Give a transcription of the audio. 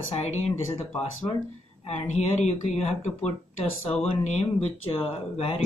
ID and this is the password. And here you have to put the server name which where.